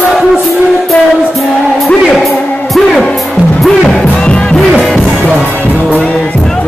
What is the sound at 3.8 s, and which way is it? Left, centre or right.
Music, centre.